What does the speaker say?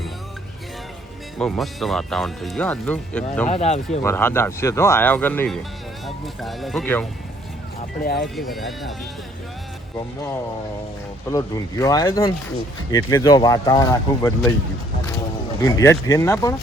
બહુ મસ્ત વાતાવરણ થઈ ગયું આજનું એકદમ. વરસાદ આવશે. વરસાદ આવશે તો આયા વગર નહીં રે. વરસાદની ચાલે. શું કેવું? આપણે આ એટલે વરસાદના આપવું પડશે. ગામમાં પેલો ઢૂંઢિયો આવ્યો હતો ને, એટલે જો વાતાવરણ આખું બદલાઈ ગયું. ઢૂંઢિયા જ ફેર ના પડે.